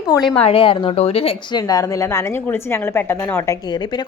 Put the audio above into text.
പൊളി മഴയായിരുന്നു കേട്ടോ, ഒരു രക്ഷ ഉണ്ടായിരുന്നില്ല. നനഞ്ഞു കുളിച്ച് ഞങ്ങൾ പെട്ടെന്ന് തന്നെ ഓട്ടോ കയറി. പിന്നെ.